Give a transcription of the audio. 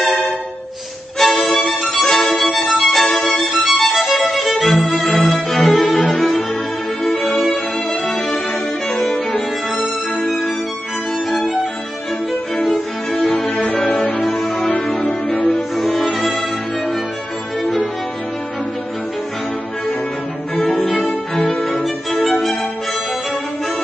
(no speech)